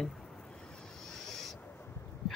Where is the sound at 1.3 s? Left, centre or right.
Centre.